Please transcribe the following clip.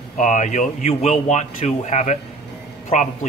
You will want to have it probably